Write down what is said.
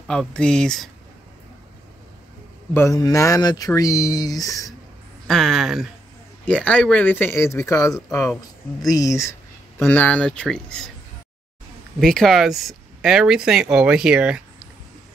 Of these banana trees. And yeah, I really think it's because of these banana trees, because everything over here.